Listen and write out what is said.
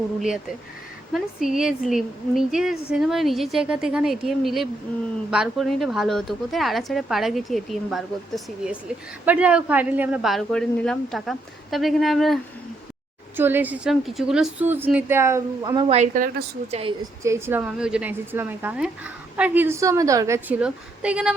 পুরুলিয়াতে। মানে সিরিয়াসলি নিজের সিনেমায় নিজের জায়গাতে এখানে এটিএম নিলে বার করে নিলে ভালো হতো। কোথায় আড়াছাড়া পাড়া গেছি এটিএম বার করতে, সিরিয়াসলি। বাট যাই হোক, ফাইনালি আমরা বার করে নিলাম টাকা। তারপরে এখানে আমরা চলে এসেছিলাম কিছুগুলো শুজ নিতে। আমার হোয়াইট কালার একটা শু চেয়েছিলাম আমি, ওই জন্য এসেছিলাম এখানে। আর হিলসও আমার দরকার ছিল। তো এখানে।